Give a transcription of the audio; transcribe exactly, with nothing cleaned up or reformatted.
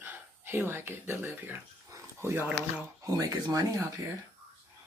He like it to live here. Who y'all don't know who make his money up here.